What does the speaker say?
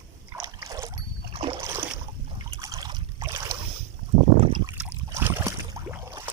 (no speech)